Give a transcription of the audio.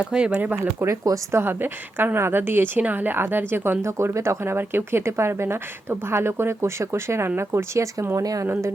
দেখো এবারে ভালো করে কষতে হবে, কারণ আদা দিয়েছি, নাহলে আদার যে গন্ধ করবে তখন আবার কেউ খেতে পারবে না। তো ভালো করে কষে কষে রান্না করছি আজকে মনে আনন্দ।